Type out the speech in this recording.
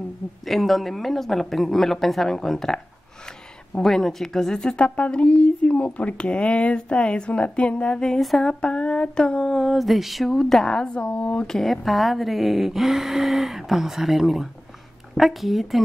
En donde menos me lo pensaba encontrar. Bueno, chicos, este está padrísimo porque esta es una tienda de zapatos, de Shoe Dazzle. ¡Qué padre! Vamos a ver, miren. Aquí tenemos.